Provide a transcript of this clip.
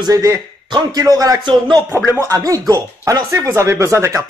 Aider. Tranquillo, relaxo, no problemo, amigo. Alors si vous avez besoin de cartes